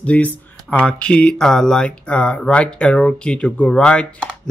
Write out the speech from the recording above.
This key like right arrow key to go right,